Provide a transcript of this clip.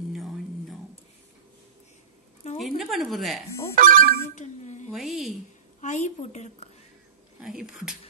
No, no. என்ன பண்ண போற? ஓபன் பண்ணிட்டேன். வை? ஐ போட்டிருக்கு. ஐ போட்டு.